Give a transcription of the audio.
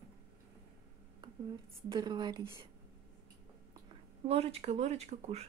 Как говорится, дорвались. Ложечка, ложечка, кушай.